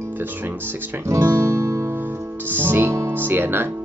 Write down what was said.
Fifth string, sixth string, to C, C add 9.